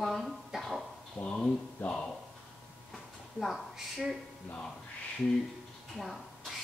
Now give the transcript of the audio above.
广岛。广岛。老师。老师。老。